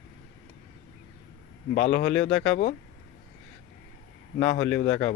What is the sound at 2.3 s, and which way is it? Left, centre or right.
Speech, centre.